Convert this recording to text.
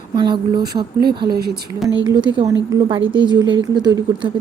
মালাগুলো সবগুলোই ভালো এসেছিলো। মানে এগুলো থেকে অনেকগুলো বাড়িতেই জুয়েলারিগুলো তৈরি করতে হবে।